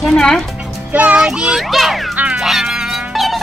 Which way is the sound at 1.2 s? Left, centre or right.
Centre.